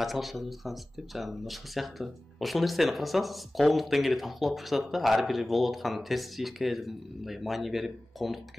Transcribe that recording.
Ачылыш жазып аткансыз деп, жанагы ошол сыяктуу. Ошол нерсени карасаңыз, коомдук деңгээлде талкуулап баштадык да, ар бир болуп аткан терс ишке мындай маани берип, коомдук.